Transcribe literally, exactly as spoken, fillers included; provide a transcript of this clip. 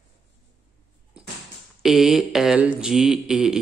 A L G A.